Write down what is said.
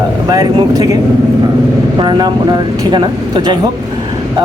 ভাইয়ের মুখ থেকে ওনার নাম, ওনার ঠিকানা। তো যাই হোক।